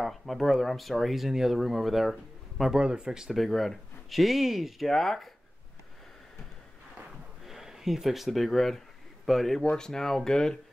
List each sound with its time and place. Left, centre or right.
0.0 s speech: centre
2.8 s speech: centre
3.4 s speech: centre
7.4 s speech: centre